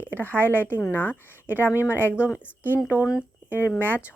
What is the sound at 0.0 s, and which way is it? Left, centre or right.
Speech, left.